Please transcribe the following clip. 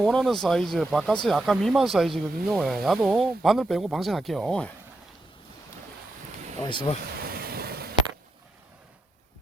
원하는 사이즈, 바카스 약간 미만 사이즈거든요. 예, 야도 바늘 빼고 방생할게요. 예. 가만 있어봐.